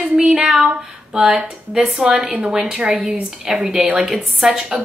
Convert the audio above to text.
Me now, but this one in the winter I used every day. Like, it's such a